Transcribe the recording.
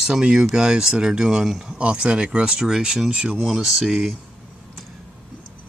Some of you guys that are doing authentic restorations, you'll want to see.